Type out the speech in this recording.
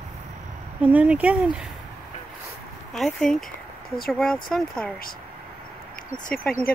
And then again, I think those are wild sunflowers. Let's see if I can get